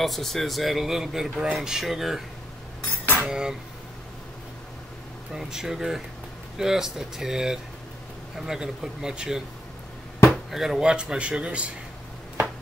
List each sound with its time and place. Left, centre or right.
0.0 s speech: centre
3.3 s speech: centre
5.3 s speech: centre
10.5 s speech: centre
10.8 s speech: centre